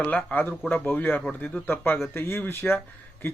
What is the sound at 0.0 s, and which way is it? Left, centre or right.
Speech, left.